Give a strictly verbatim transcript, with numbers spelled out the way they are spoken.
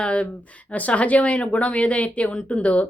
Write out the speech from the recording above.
సహజమైన గుణం ఏదైతే ఉంటుందో.